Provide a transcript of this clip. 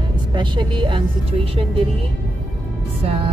Especially ang situation diri sa